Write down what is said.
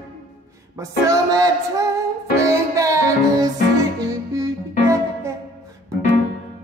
My summertime fling by the sea. Yeah.